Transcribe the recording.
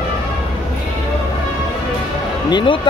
Ninuta.